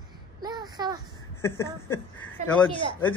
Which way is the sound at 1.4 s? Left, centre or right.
Centre.